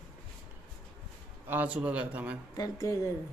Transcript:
आज सुबह गया था मैं। तड़के गए।